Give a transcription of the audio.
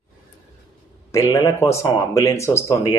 పిల్లల కోసం అంబులెన్స్ వస్తుంది.